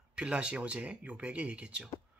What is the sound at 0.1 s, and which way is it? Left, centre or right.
Speech, right.